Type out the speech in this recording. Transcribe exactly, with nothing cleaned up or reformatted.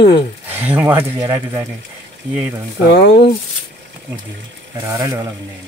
म त भेला त जाने यही त हो नि त। उदी रहरले होला भन्ने।